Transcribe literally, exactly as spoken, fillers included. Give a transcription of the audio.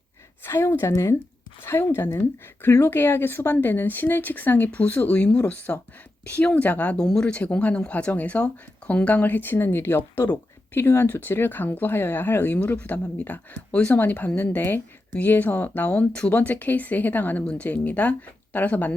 사용자는 사용자는 근로계약에 수반되는 신의칙상의 부수 의무로서 피용자가 노무를 제공하는 과정에서 건강을 해치는 일이 없도록 필요한 조치를 강구하여야 할 의무를 부담합니다. 어디서 많이 봤는데 위에서 나온 두 번째 케이스에 해당하는 문제입니다. 따라서 맞는